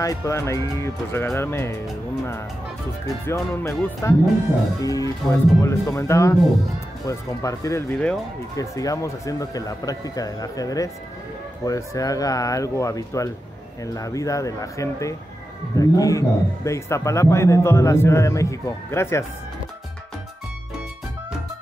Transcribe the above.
Y puedan ahí pues regalarme una suscripción, un me gusta y pues como les comentaba, pues compartir el video y que sigamos haciendo que la práctica del ajedrez pues se haga algo habitual en la vida de la gente de aquí, de Iztapalapa y de toda la Ciudad de México. Gracias.